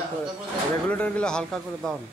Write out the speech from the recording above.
রেগুলেটরগুলো হালকা করে দাও না।